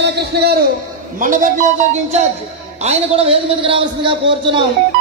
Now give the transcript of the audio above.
కృష్ణ గారు మండపేట నియోజకవర్గ ఇన్ఛార్జ్, ఆయన కూడా వేదిక మీదకి రావాల్సిందిగా కోరుతున్నాం.